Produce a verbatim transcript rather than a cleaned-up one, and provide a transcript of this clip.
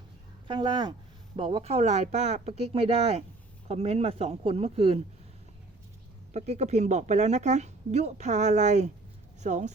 ข้างล่างบอกว่าเข้าไลน์ป้าป้ากิ๊กไม่ได้ คอมเมนต์มาสองคนเมื่อคืน ป้ากิ๊กก็พิมพ์บอกไปแล้วนะคะ ยุพาลัยสอง